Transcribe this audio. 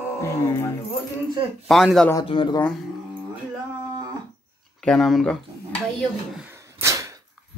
बहुत दिन से। पानी डालो हाथ में मेरे थोड़ा। क्या नाम उनका?